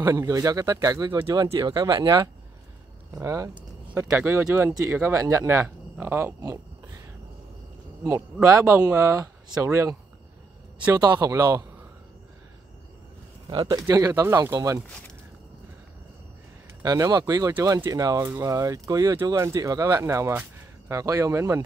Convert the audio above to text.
Mình gửi cho tất cả quý cô chú anh chị và các bạn nhá. Đó. Tất cả quý cô chú anh chị và các bạn nhận nè. Đó, một đóa bông sầu riêng siêu to khổng lồ. Đó, tượng trưng cho tấm lòng của mình. Nếu mà quý cô chú anh chị nào, quý cô chú anh chị và các bạn nào mà có yêu mến mình.